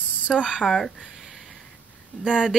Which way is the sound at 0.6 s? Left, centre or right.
Centre.